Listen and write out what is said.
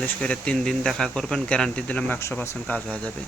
করে 3 দিন দেখা করবেন, গ্যারান্টি দিলাম 100% কাজ হয়ে যাবে।